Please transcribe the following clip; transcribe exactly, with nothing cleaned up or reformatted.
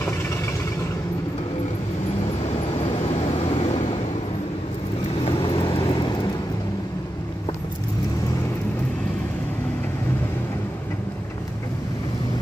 (no speech)